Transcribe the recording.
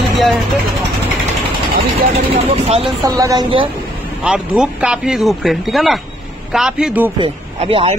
दिया है। अभी क्या करेंगे हम लोग, साइलेंसर लगाएंगे। और धूप काफी धूप है, ठीक है ना, काफी धूप है। अभी।